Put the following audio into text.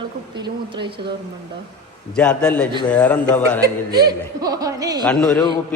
കുപ്പിയിൽ മൂത്രമൊഴിച്ചത് ഓർമ്മ ഉണ്ടോ? ഇജ്ജ് അതല്ല, ഇജ്ജ് വേറെന്തോ പറയാൻ കരുതിയല്ലേ? മോനെ. കണ്ണൂര് കുപ്പി.